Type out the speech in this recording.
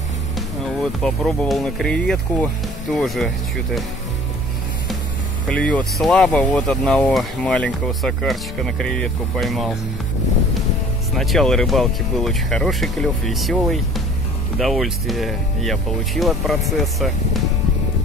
Вот попробовал на креветку, тоже что-то клюет слабо. Вот одного маленького сокарчика на креветку поймал. С начала рыбалки был очень хороший клев, веселый. Удовольствие я получил от процесса.